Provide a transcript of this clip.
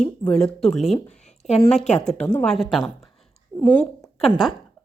വെളുത്തുള്ളിയും എണ്ണയ്ക്കകത്തിട്ടൊന്ന് വഴറ്റണം. മൂക്കണ്ട.